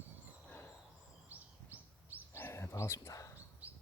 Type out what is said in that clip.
네, 반갑습니다.